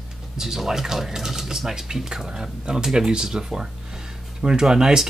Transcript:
Let's use a light color here. This is this nice pink color. I don't think I've used this before. So we're going to draw a nice